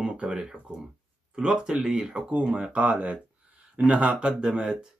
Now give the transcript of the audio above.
من قبل الحكومة. في الوقت اللي الحكومة قالت أنها قدمت.